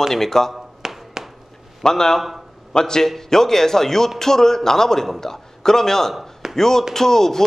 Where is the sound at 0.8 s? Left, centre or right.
Right.